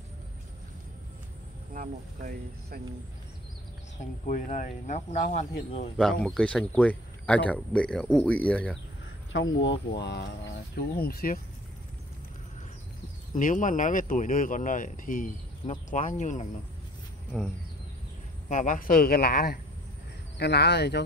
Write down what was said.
Là một cây sanh quê này nó cũng đã hoàn thiện rồi. Và một cây sanh quê. Ai chả bệ ụ ị rồi nhỉ. Trong mùa của chú Hùng Siếc. Nếu mà nói về tuổi đời con này thì nó quá như là nó. Ừ. Và bác sờ cái lá này. Cái lá này cho.